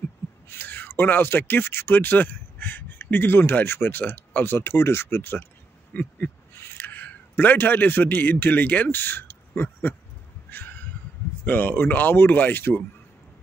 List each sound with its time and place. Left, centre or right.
0.5 s speech: left
5.9 s a sound: left
6.5 s a man's voice: left
11.4 s speech: left